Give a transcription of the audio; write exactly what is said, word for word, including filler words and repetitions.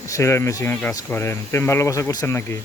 সেলাই মেশিনে কাজ করেন। প্রেম ভালোবাসা করছেন নাকি?